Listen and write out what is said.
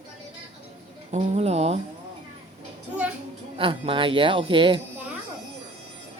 อ๋อเหรอ ไง อ่ะ มาอีกแล้วโอเค แล้ว